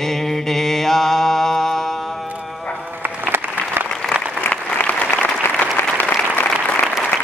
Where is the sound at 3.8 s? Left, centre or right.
Right.